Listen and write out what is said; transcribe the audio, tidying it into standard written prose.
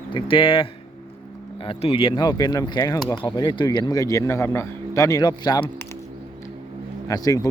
ตั้งแต่ ตู้เย็นเฮาเป็นน้ำแข็งเฮาก็เข้าไปในตู้เย็นมันก็เย็นนะครับเนาะตอนนี้-3ซึ่ง